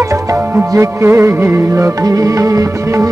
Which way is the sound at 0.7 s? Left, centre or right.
Right.